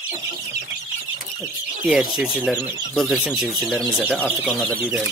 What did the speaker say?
Evet, diğer civcivlerimiz, bıldırcın civcivlerimize de artık onlar da büyüdü.